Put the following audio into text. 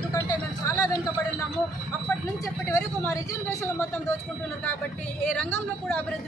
ఎందుకంటే మేము చాలా వెనుకబడి ఉన్నాము. అప్పటి నుంచి ఇప్పటి వరకు మా రిజర్వేషన్లు మొత్తం దోచుకుంటున్నారు కాబట్టి ఏ రంగంలో కూడా అభివృద్ధి.